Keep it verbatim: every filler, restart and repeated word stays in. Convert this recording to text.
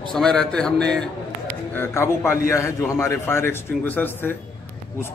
समय रहते हमने काबू पा लिया है। जो हमारे फायर एक्सटिंग्विशर्स थे उस।